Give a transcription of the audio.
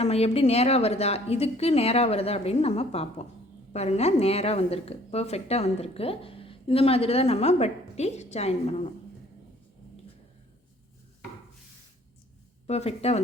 நம்ம எப்படி நேராக வருதா, இதுக்கு நேராக வருதா அப்படின்னு நம்ம பார்ப்போம். பாருங்கள், நேராக வந்திருக்கு, பர்ஃபெக்டாக வந்திருக்கு. இந்த மாதிரி தான் நம்ம பட்டி ஜாயின் பண்ணணும். பர்ஃபெக்டாக.